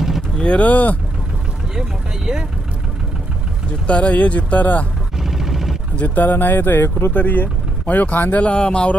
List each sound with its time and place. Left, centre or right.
0.4 s vehicle: left
0.7 s speech: left
1.8 s speech: centre
3.8 s speech: left
5.2 s a sound: centre
5.9 s speech: left
6.2 s speech: left
7.2 s speech: left